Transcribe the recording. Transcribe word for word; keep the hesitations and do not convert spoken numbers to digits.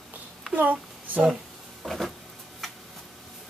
No, sorry.